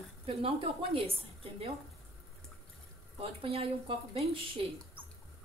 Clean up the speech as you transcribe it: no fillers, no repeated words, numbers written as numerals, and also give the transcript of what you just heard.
Não que eu conheça, entendeu? Pode pôr aí um copo bem cheio.